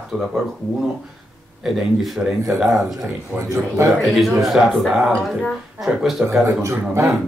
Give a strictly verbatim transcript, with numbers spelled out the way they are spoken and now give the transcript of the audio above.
Da qualcuno ed è indifferente ad altri, o addirittura è disgustato da altri. Cioè questo accade continuamente.